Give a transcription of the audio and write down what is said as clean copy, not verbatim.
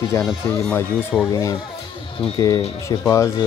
की जानिब से ये मायूस हो गए हैं, क्योंकि शहबाज।